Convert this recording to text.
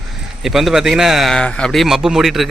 இப்போ வந்து பார்த்தீங்கன்னா அப்படியே மப்பு மூடிட்டு இருக்கு.